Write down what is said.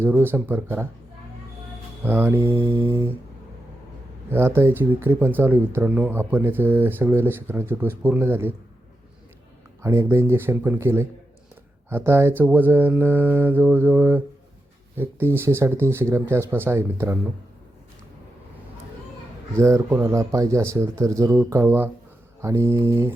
जरूर संपर्क करा. आणि आता याची विक्री पण चालू आहे मित्रांनो. आपण याचे सगळे लसीकरणाचे डोस पूर्ण झाले आणि एकदा इंजेक्शन पण केलं आहे. आता याचं वजन जवळजवळ एक 300-350 ग्रॅमच्या आसपास आहे मित्रांनो. जर कोणाला पाहिजे असेल तर जरूर कळवा आणि.